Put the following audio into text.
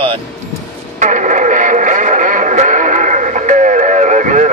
And have a good